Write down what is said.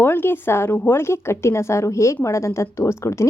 ಹೋಳಿಗೆ ಸಾರು, ಹೋಳಿಗೆ ಕಟ್ಟಿನ ಸಾರು ಹೇಗೆ ಮಾಡೋದಂತ ತೋರಿಸ್ಕೊಡ್ತೀನಿ.